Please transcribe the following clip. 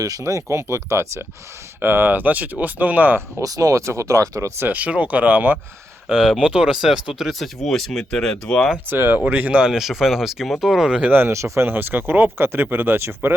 Сьогоднішній день комплектація. Значить, основна основа цього трактора — це широка рама. Мотор SF 138-2, це оригінальний шифенговський мотор, оригінальна шифенговська коробка, три передачі вперед.